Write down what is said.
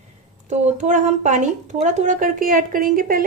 तो थोड़ा हम पानी थोड़ा थोड़ा करके ऐड करेंगे पहले।